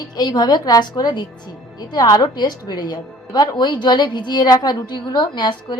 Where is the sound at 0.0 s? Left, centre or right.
Left.